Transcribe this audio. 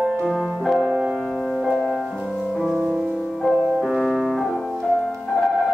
(no speech)